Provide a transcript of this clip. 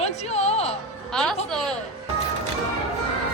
그만 찍어. 알았어.